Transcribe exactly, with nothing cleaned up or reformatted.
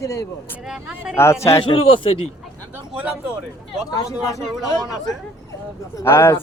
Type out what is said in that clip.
আচ্ছা। শুরু করছে এটি। আচ্ছা।